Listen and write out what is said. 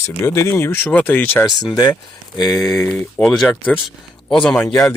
Dediğim gibi Şubat ayı içerisinde olacaktır. O zaman geldik.